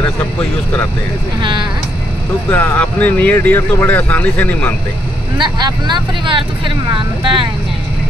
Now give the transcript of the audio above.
सबको यूज कराते हैं। हाँ। तो अपने नियर डियर तो बड़े आसानी से नहीं मानते। ना, अपना परिवार तो फिर मानता है नहीं।